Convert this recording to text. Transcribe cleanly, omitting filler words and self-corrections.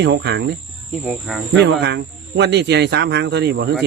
หกหางนี่ มีหกหาง มีหกหาง งวดนี้สิให้สามหางเท่านี้บ่ หรือสิ